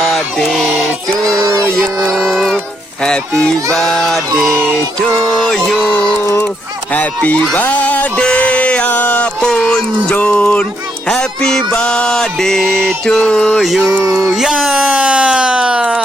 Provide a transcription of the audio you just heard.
Birthday to you, happy birthday to you, happy birthday Aponjon, happy birthday to you. Yeah.